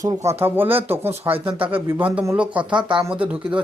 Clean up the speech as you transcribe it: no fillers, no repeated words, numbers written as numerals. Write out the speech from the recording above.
কথা বলে, তখন শয়তান তাকে বিভ্রান্তমূলক কথা তার মধ্যে ঢুকিয়ে দেওয়ার।